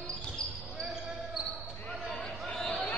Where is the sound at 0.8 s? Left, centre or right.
Centre.